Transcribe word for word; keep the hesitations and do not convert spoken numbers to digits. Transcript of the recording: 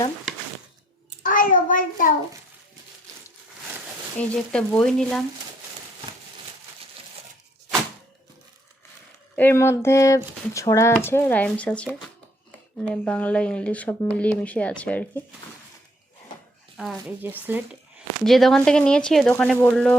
এই যে একটা বই নিলাম, এর মধ্যে ছড়া আছে, রাইমস আছে, মানে বাংলা ইংলিশ সব মিলিয়ে মিশিয়ে আছে আর কি। আর এই যে স্লেট, যে দোকান থেকে নিয়েছি ওই দোকানে বললো।